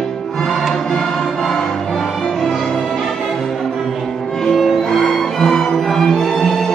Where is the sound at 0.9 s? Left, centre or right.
Centre.